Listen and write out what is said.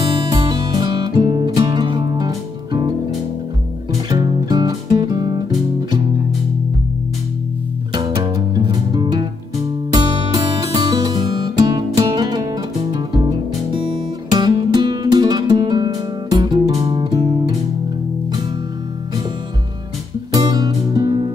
(no speech)